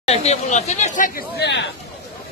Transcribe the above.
对不了，这个才个是。